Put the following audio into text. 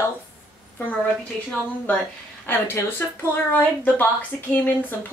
From her Reputation album, but I have a Taylor Swift Polaroid, the box it came in, some